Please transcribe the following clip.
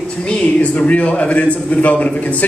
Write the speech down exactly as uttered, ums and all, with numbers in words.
To me, is the real evidence of the development of a constituency.